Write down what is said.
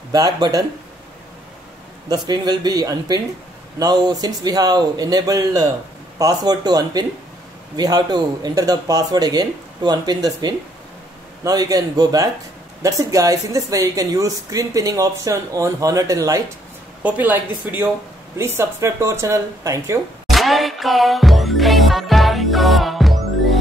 Back button, the screen will be unpinned. Now since we have enabled password to unpin, we have to enter the password again to unpin the screen. Now you can go back. That's it guys. In this way you can use screen pinning option on Honor 10 Lite. Hope you like this video. Please subscribe to our channel. Thank you. Let it go, can't nobody go.